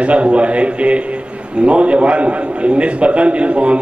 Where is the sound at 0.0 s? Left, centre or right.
Right.